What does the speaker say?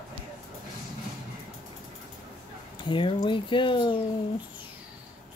Here we go.